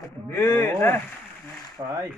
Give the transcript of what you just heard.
Comer, né? Faz.